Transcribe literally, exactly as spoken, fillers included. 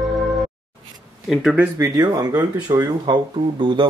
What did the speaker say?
In today's video, I'm going to show you how to do the